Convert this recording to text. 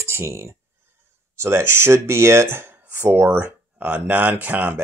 So that should be it for non-combat.